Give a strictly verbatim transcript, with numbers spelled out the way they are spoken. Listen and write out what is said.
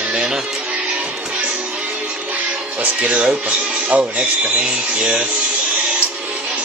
And then uh, let's get her open. Oh, an extra hand, yeah.